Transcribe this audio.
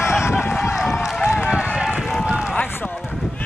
I saw.